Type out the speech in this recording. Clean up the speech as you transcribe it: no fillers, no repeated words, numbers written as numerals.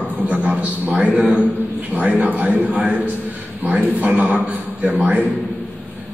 Und da gab es meine kleine Einheit, mein Verlag, der mein.